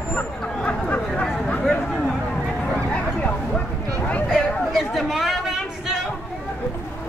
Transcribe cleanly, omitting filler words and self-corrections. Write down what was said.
Is Demar around still?